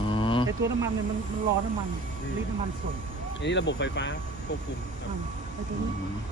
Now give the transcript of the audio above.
ไอตัวน้ำมันเนี่ยมันรอน้ำมันรีดน้ำมันส่ง อันนี้ระบบไฟฟ้าควบคุมครับ ไอตัวนี้